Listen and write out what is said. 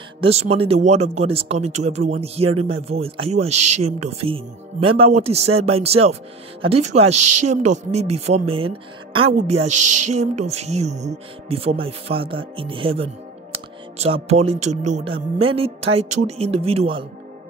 This morning, the word of God is coming to everyone hearing my voice. Are you ashamed of him? Remember what he said by himself, that if you are ashamed of me before men, I will be ashamed of you before my Father in heaven. It's appalling to know that many titled individuals